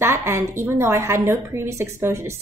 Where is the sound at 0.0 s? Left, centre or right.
Right.